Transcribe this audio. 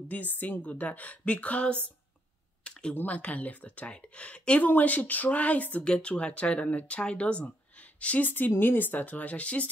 This, single, that. Because a woman can't left a child. Even when she tries to get to her child and the child doesn't, she still minister to her child. She